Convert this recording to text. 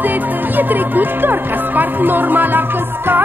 E trecut doar ca spart, normal a căscat.